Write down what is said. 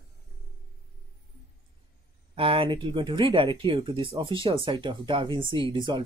And it will going to redirect you to this official site of DaVinci Resolve.